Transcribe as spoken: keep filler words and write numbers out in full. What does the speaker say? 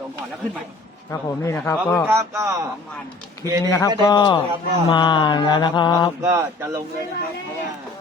ลงก่อนแล้วขึ้นใหม่ ครับผมนี่นะครับก็ ขอบคุณครับก็ สองพัน คลิปนี้นะครับก็มาแล้วนะครับ ก็จะลงเลยนะครับ เพราะว่า